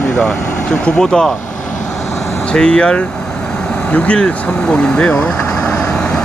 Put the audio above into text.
지금 구보다 JR 6130인데요.